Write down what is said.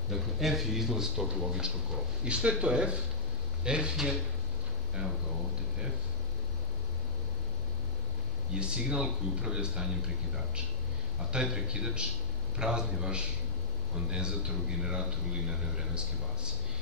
Dakle, F je izlaz tog logičkog kola. I šta je to F? F je, evo ga ovde, F je signal koji upravlja stanjem prekidača. A taj prekidač prazni vaš kondenzator u generatoru linearne vremenske baze.